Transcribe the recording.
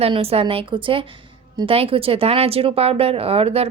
અનુસાર નાખ્યું છે. નાખ્યું છે ધાણા જીરું પાવડર, હળદર.